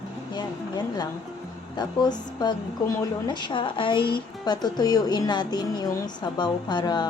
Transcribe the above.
Yan lang. Tapos pag kumulo na siya ay patutuyuin natin yung sabaw para